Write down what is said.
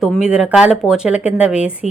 9 రకాల పోచల కింద వేసి.